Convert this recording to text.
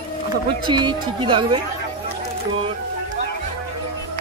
আশা করছি ঠিকই থাকবে। তো।